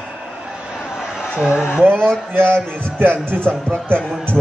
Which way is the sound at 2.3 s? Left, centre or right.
Right.